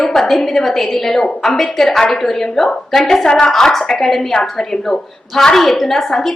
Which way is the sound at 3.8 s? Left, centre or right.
Centre.